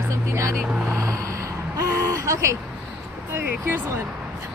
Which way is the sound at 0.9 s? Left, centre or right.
Right.